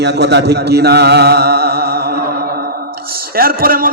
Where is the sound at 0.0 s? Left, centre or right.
Right.